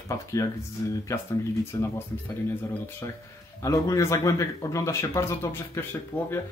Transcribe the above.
Wpadki jak z Piastem Gliwice na własnym stadionie 0-3. Ale ogólnie Zagłębie ogląda się bardzo dobrze w pierwszej połowie.